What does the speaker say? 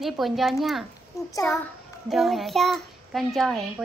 Nej puas nco nyaj? Nco heev. Koj nco heev.